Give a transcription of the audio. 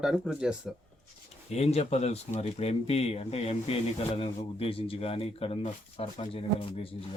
కృషి చేస్తాం. ఏం చెప్పదలుచుకున్నారు ఇప్పుడు ఎంపీ అంటే ఎంపీ ఎన్నికలను ఉద్దేశించి కానీ, ఇక్కడ ఉన్న సర్పంచ్ ఎన్నికలను ఉద్దేశించి?